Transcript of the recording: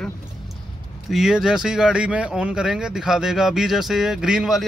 तो ये जैसे ही गाड़ी में ऑन करेंगे दिखा देगा। अभी जैसे ये ग्रीन वाली।